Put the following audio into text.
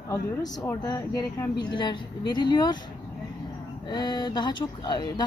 Alıyoruz. Orada gereken bilgiler veriliyor. Daha çok.